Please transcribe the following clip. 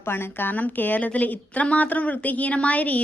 ആണ്. കാരണം കേരളത്തിൽ ഇത്രമാത്രം വൃത്തിഹീനമായ